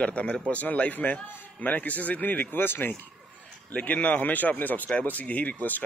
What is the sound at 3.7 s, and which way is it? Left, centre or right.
A man's voice, left.